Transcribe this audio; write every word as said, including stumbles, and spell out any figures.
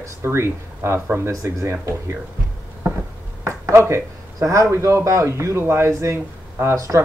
X three uh, from this example here. Okay, so how do we go about utilizing uh, structure?